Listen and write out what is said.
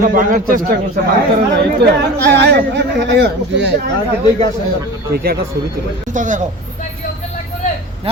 ভাঙার চেষ্টা করছে, ভাঙতে না, এই তো। একটা ছবি তুলে। দেখো।